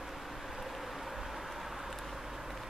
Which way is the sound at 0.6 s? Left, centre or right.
Centre.